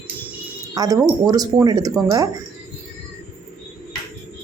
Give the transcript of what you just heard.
அதுவும் ஒரு ஸ்பூன் எடுத்துக்கோங்க.